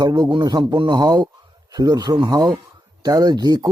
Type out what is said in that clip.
সর্বগুণ সম্পন্ন হও, সুদর্শন হও, তাহলে যে।